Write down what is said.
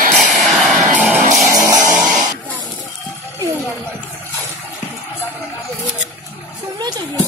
સુમરો.